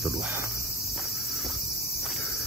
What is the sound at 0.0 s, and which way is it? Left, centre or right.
Cricket, centre.